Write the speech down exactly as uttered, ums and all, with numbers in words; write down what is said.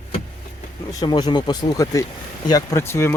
Ну, ще можемо послухати, як працює.